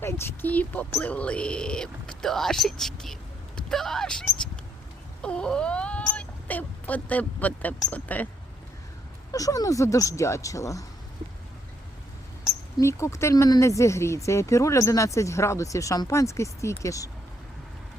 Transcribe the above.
Рачки попливли, пташечки, пташечки. Ой, типу, типу, типу, ти. Ну, що воно задождячило? Мій коктейль мене не зігріється. Я піроль 11 градусів, шампанське стільки ж.